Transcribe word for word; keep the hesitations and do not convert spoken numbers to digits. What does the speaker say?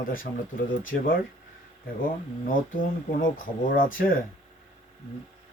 তোমাদের সামনে তুলে ধরছি এবার। দেখো, নতুন কোনো খবর আছে?